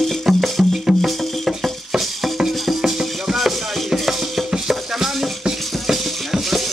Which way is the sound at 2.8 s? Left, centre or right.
Centre.